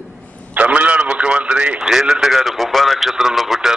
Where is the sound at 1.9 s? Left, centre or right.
Centre.